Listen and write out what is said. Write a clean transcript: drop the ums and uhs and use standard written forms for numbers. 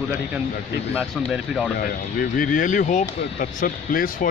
So that he can take maximum benefit out of it. We really hope Tatsat plays for.